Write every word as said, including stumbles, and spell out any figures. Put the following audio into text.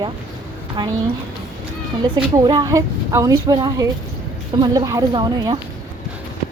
आणि म्हणलं सगळी पोरं आहेत, अवनीश पण आहे, तर म्हणलं बाहेर जाऊन येऊया.